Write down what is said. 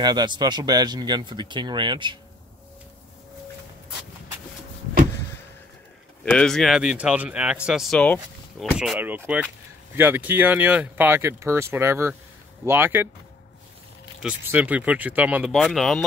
Have that special badging again for the King Ranch. It is going to have the intelligent access, so we'll show that real quick. You got the key on you, pocket, purse, whatever. Lock it. Just simply put your thumb on the button, unlock.